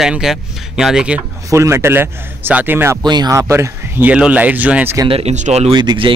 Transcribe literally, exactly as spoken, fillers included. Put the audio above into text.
Design का है। यहाँ देखिए फुल मेटल है, साथ ही में आपको यहाँ पर येलो लाइट्स जो है इसके अंदर इंस्टॉल हुई दिख जाएंगी।